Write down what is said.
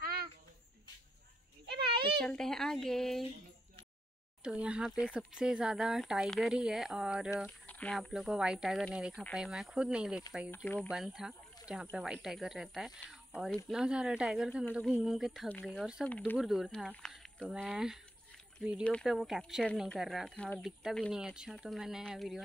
तो चलते हैं आगे। तो यहाँ पे सबसे ज़्यादा टाइगर ही है और मैं आप लोगों को वाइट टाइगर नहीं दिखा पाई, मैं खुद नहीं देख पाई क्योंकि वो बंद था जहाँ पे वाइट टाइगर रहता है। और इतना सारा टाइगर था, मैं तो घूम घूम के थक गई और सब दूर दूर था, तो मैं वीडियो पे वो कैप्चर नहीं कर रहा था और दिखता भी नहीं अच्छा, तो मैंने वीडियो।